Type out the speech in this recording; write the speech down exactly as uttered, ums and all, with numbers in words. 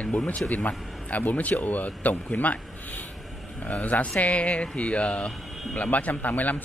bốn mươi triệu tiền mặt, à, bốn mươi triệu tổng khuyến mại. À, giá xe thì uh, là ba trăm tám mươi lăm.